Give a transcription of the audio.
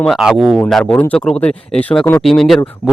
সময় আগুন। আর বরুণ চক্রবর্তী এই সময় কোনো টিম ইন্ডিয়ার।